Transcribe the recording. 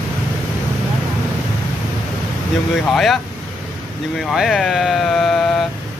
Nhiều người hỏi á, nhiều người hỏi.